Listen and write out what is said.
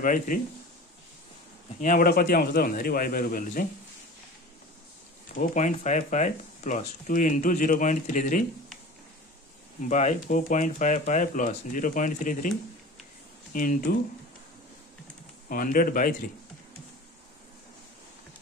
By 3। यहाँबाट कति आउँछ त भन्दाखेरि वाइ बारको भ्यालु चाहिँ 4.55 plus 2 into 0.33 by 4.55 plus 0.33 into 100 by 3।